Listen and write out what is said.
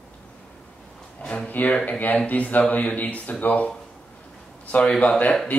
And here again, this W needs to go. Sorry about that.